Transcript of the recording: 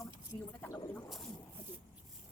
อยู่ๆมันก็จับเราเลยเนาะ